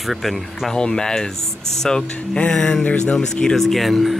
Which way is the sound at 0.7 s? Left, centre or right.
Centre.